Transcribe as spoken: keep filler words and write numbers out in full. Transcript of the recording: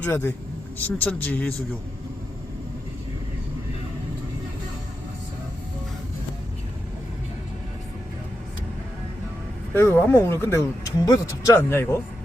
줘야 돼. 신천지 예수교. 야, 이거 한번 우리 근데 정부에서 잡지 않냐 이거?